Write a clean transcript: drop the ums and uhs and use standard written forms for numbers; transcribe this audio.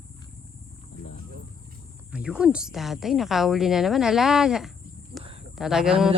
Ayun, si tatay, nakahuli na naman. Ala, talagang.